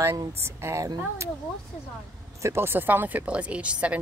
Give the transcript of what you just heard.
And football. So family football is age 7.